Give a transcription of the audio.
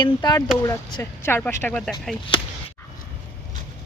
তার দৌড়াচ্ছে, চারপাশটা একবার দেখাই।